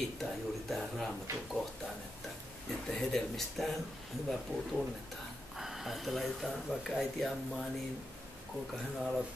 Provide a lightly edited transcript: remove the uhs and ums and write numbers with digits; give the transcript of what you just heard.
Viittaa juuri tähän Raamatun kohtaan, että hedelmistään hyvä puu tunnetaan. Ajatellaan jotain vaikka äiti Ammaa, niin kuinka hän on aloittanut.